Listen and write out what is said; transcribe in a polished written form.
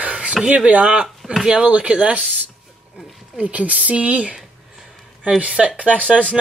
So here we are. If you have a look at this, you can see how thick this is now.